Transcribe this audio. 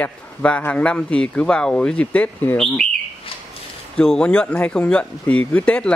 Và hàng năm thì cứ vào dịp Tết thì dù có nhuận hay không nhuận thì cứ Tết là.